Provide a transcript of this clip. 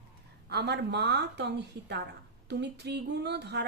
আমার মা তং হি তারা, তুমি ত্রিগুণ ধারা।